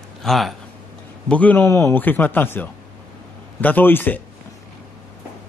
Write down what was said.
はい。僕のもう目標決まったんですよ。打倒伊勢。